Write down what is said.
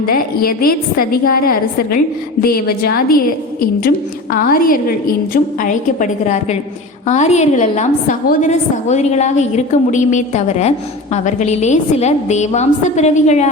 யதேச்சதிகார அரசர்கள் தேவ ஜாதி என்றும் ஆரியர்கள் என்றும் அழைக்கப்படுகிறார்கள். ஆரியர்களெல்லாம் சகோதர சகோதரிகளாக இருக்க முடியுமே தவிர அவர்களிலே சிலர் தேவாம்ச பிறவிகளா.